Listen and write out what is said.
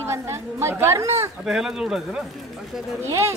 मग कर ना. आता ह्याला जोडायचं ना. ये.